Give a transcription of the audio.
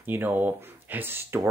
you know, historical.